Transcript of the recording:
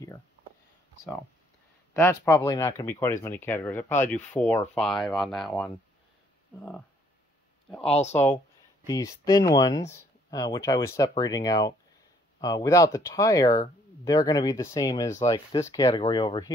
Here. So that's probably not going to be quite as many categories. I'll probably do 4 or 5 on that one. Also, these thin ones, which I was separating out, without the tire, they're going to be the same as like this category over here.